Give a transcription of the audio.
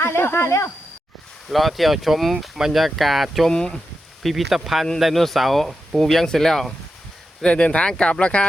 เร็วเร็ว รอเที่ยวชมบรรยากาศชมพิพิธภัณฑ์ไดโนเสาร์ภูเวียงเสร็จแล้ว ได้เดินทางกลับแล้วครับ